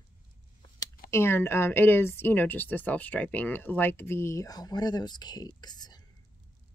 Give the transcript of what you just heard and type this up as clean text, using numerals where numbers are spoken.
And it is, you know, just a self-striping like the, oh, what are those cakes?